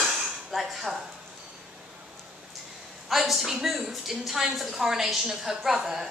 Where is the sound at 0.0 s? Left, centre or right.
Centre.